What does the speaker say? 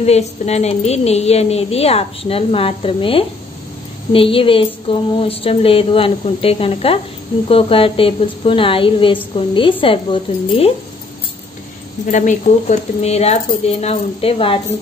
వేస్తున్నానండి. నెయ్యి అనేది ఆప్షనల్ మాత్రమే. నెయ్యి వేసుకోము ఇష్టం లేదు అనుకుంటే కనుక ఇంకొక table spoon oil వేసుకోండి, సరిపోతుంది. ఇక్కడ మీకు కొత్తిమీర పుదీనా ఉంటే వాటిని